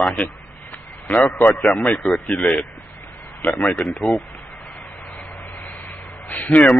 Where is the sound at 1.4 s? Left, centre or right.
Centre.